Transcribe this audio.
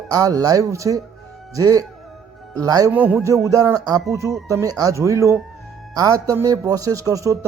આ લાઈવ છે, જે લાઈવમાં હું જે ઉદાહરણ આપું છું, તમે આ જોઈ લો. આ તમે પ્રોસેસ કરશો.